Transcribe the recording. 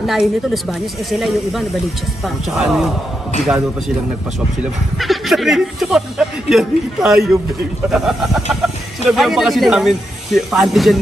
Layo nito, Los Baños, eh sila yung iba, Novaliches pa. Tsaka ano yun, obligado pa silang nagpa-swab sila. Rito, yan tayo, babe. Sinabihan pa kasi namin, si pa-antigen.